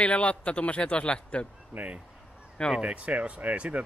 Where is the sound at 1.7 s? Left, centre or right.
Right.